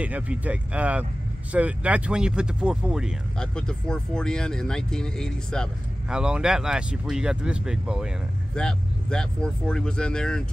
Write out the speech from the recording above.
Didn't know if you take. So that's when you put the 440 in. I put the 440 in in 1987. How long did that last you before you got this big boy in it? That 440 was in there in